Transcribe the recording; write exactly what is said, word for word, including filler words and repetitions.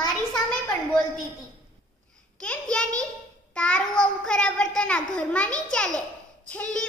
મારી સામે પણ બોલતી હતી. કેમ ધ્યાની, તારું આવું ખરાબ વર્તન આ ઘરમાં નહીં ચાલે. છેલ્લી.